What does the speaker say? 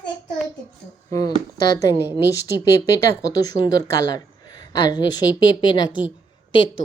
তাড়াতাড়ি নে। মিষ্টি পেঁপেটা কত সুন্দর কালার, আর সেই পেঁপে নাকি তেতো।